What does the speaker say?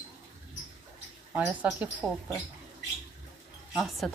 Olha só que fofa. Nossa, eu